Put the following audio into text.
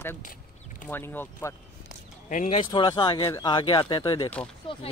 Morning walk पर। And guys थोड़ा सा आगे आगे आते हैं तो ये देखो।